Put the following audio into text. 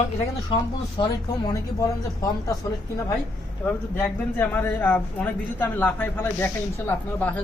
এটা কিন্তু সম্পূর্ণ সলিড ফোম। অনেকে বলেন যে ফোমটা সলিড কিনা, ভাই এবার একটু দেখবেন যে আমার অনেক ভিডিওতে আমি লাফাই ফালাই দেখাই, ইনশাল্লাহ আপনার বাসায়।